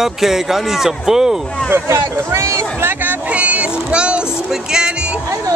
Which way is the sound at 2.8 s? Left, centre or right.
Right.